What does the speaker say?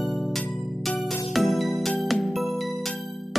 (no speech)